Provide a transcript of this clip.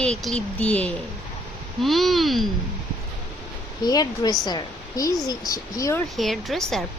Clip দিয়ে। Hair dresser, he is your hair dresser.